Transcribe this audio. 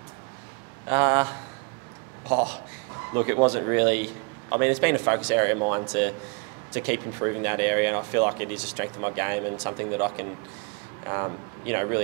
Oh, look, it wasn't really. I mean, it's been a focus area of mine to keep improving that area, and I feel like it is a strength of my game and something that I can, really.